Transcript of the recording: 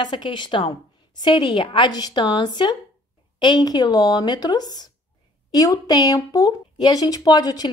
Essa questão seria a distância em quilômetros e o tempo, e a gente pode utilizar.